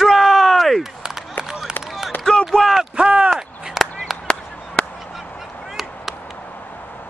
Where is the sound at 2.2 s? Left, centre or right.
Centre.